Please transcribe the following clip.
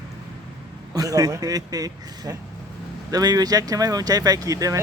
นึกออกไหม จะมีไฟแช็กใช่ไหมผมใช้ไฟขีดได้ไหม